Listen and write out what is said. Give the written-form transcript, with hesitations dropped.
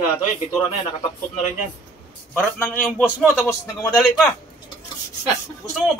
Ito eh, pintura na yan, nakatapot na rin yan. Barat ng iyong boss mo, tapos nagmamadali pa. Gusto mo,